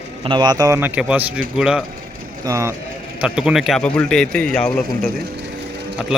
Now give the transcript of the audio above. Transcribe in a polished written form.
మన వాతావరణ కెపాసిటీ కూడా తట్టుకునే క్యాపబిలిటీ అయితే ఈ ఆవులకు ఉంటుంది. అట్లా.